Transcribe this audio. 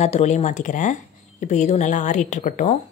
துருவலையும் மாற்றிக்கிறேன். இப்போ இதுவும் நல்லா ஆறிட்டுருக்கட்டும்.